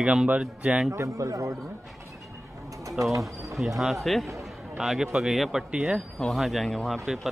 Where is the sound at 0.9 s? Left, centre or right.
Right.